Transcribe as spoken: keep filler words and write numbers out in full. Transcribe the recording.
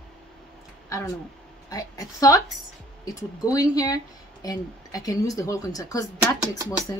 I don't know. I, I thought it would go in here and I can use the whole container because that makes more sense.